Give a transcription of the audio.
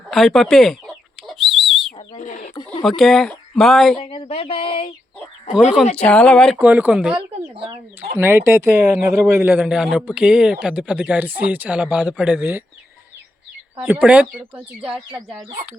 Hi puppy, okay bye. Bye bye. కోలుకుంది, చాలా వరకు కోలుకుంది. కోలుకుంది, బాగుంది. నైట్ అయితే నిద్రపోయేది లేదండి, ఆ నొప్పికి పెద్ద పెద్ద గరిసి చాలా బాధపడేది. ఇప్పుడే ఇప్పుడు కొంచెం జాట్లా జాడిస్తుంది.